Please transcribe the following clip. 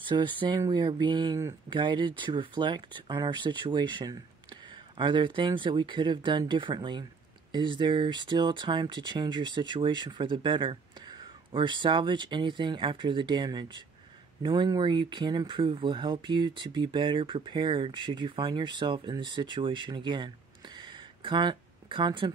So it's saying we are being guided to reflect on our situation. Are there things that we could have done differently? Is there still time to change your situation for the better, or salvage anything after the damage? Knowing where you can improve will help you to be better prepared should you find yourself in this situation again.